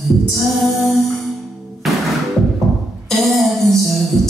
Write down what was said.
Time. It happens every